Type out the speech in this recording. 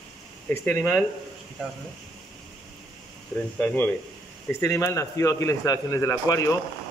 Este animal... 39. Este animal nació aquí en las instalaciones del acuario.